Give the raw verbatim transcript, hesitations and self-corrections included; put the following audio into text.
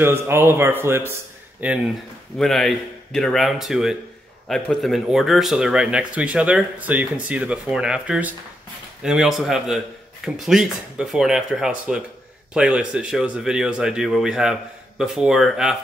Shows all of our flips, and when I get around to it, I put them in order so they're right next to each other so you can see the before and afters. And then we also have the complete before and after house flip playlist that shows the videos I do where we have before, after.